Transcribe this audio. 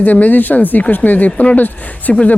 Is a magician, Sri Krishna is a hypnotist, Sri Krishna.